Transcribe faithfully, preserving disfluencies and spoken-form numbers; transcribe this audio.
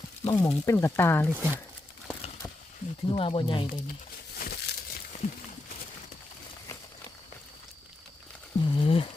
บางหมองเป็นกระตาเลยจ้ะ นี่ถือว่าบ่ใหญ่เลยนี่ เออ